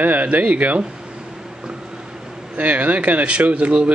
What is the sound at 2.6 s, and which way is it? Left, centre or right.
Speech, right.